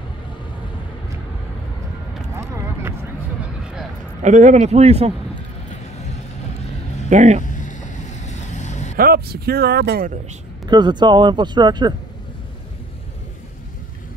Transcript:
Are they having a threesome? Damn. Help secure our borders. Because it's all infrastructure.